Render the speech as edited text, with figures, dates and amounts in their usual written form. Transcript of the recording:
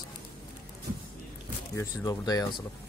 Görürsünüz, bax burada yazılıb.